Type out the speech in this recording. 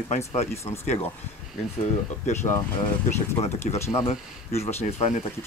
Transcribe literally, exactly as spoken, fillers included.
Państwa islamskiego. Więc pierwsza, pierwszy eksponat taki zaczynamy. Już właśnie jest fajny taki.